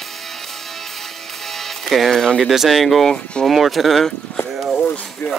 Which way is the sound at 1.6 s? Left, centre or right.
Centre.